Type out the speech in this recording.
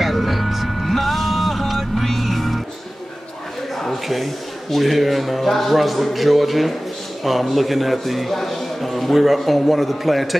Okay, we're here in Brunswick, Georgia, looking at the, we're on one of the plantations.